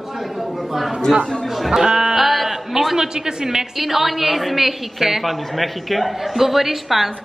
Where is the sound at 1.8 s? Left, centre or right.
Right.